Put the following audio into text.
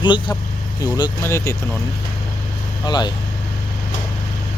ลึกครับ อยู่ลึกไม่ได้ติดถนน เท่าไหร่